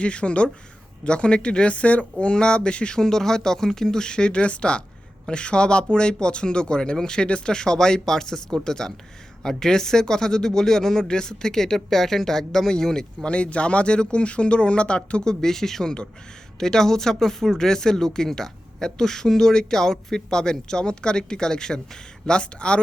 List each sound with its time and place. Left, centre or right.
0.0 s speech: left
3.0 s speech: centre
13.3 s speech: left